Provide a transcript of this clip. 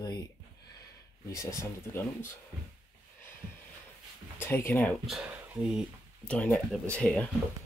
The recess under the gunnels. Taken out the dinette that was here.